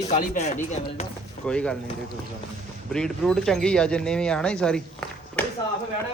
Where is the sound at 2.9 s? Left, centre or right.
Centre.